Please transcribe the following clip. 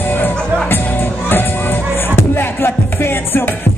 Black like the Phantom.